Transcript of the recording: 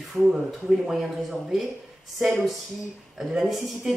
Il faut trouver les moyens de résorber, celle aussi de la nécessité.